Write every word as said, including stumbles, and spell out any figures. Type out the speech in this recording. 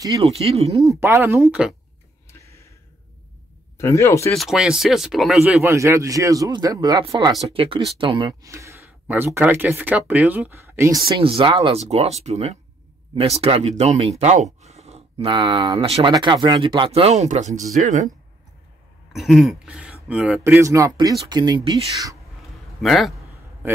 Aquilo, aquilo, não para nunca. Entendeu? Se eles conhecessem pelo menos o Evangelho de Jesus, né? Dá pra falar, isso aqui é cristão, né? Mas o cara quer ficar preso em senzalas gospel, né? Na escravidão mental, na, na chamada caverna de Platão, por assim dizer, né? Preso no aprisco, que nem bicho, né?